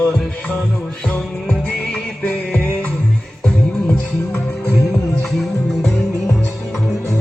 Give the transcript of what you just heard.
বর্ষণ সঙ্গীতে রিমিঝিম রিমিঝিম রিমিঝিম।